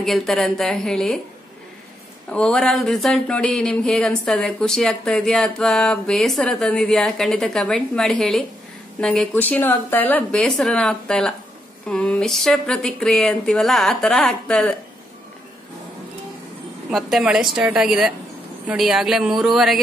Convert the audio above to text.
ಗೆಲ್ತಾರೆ ಅಂತ ಹೇಳಿ. Over all result ನೋಡಿ ನಿಮ್ಗೆ ಹೇಗೆ ಅನಿಸ್ತಾ ಇದೆ? ಖುಷಿ ಆಗ್ತಾ ಇದೆಯಾ ಅಥವಾ ಬೇಸರ ತಂದಿದ್ಯಾ? ಖಂಡಿತ ಕಮೆಂಟ್ ಮಾಡಿ ಹೇಳಿ. ನಂಗೆ ಖುಷಿನೂ ಆಗ್ತಾ ಇಲ್ಲ, ಬೇಸರನೂ ಆಗ್ತಾ ಇಲ್ಲ, ಮಿಶ್ರ ಪ್ರತಿಕ್ರಿಯೆ ಅಂತೀವಲ್ಲ ಆ ತರ ಆಗ್ತಾ ಇದೆ. ಮತ್ತೆ ಮಳೆ ಸ್ಟಾರ್ಟ್ ಆಗಿದೆ ನೋಡಿ, ಆಗ್ಲೇ 3:30ಗೆ.